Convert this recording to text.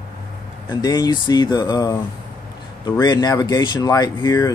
And then you see the red navigation light here.